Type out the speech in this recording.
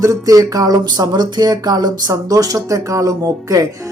സംതൃപ്തിയെക്കാളും സമൃദ്ധിയെക്കാളും സന്തോഷത്തെക്കാളും ഒക്കെ.